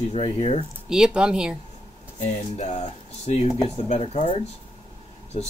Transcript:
She's right here. Yep, I'm here. And see who gets the better cards. So